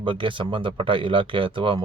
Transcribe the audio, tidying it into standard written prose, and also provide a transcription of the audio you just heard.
ಬಗ್ಗೆ ಸಂಬಂಧಪಟ್ಟ ಇಲಾಖೆ ಅಥವಾ.